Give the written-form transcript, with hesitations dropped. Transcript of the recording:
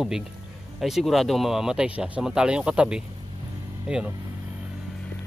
Tubig, ay siguradong mamamatay siya. Samantala yung katabi, ayun oh.